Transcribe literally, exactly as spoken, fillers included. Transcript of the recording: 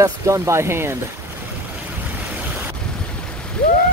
Best done by hand.